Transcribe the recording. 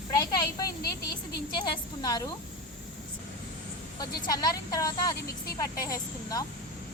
ఇప్పుడైతే అయిపోయింది, తీసి దించేసేసుకున్నారు. కొంచెం చల్లారిన తర్వాత అది మిక్సీ పట్టేసేసుకుందాం.